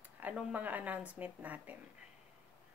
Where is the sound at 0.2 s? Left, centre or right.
Right.